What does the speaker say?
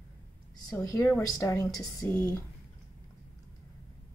So here we're starting to see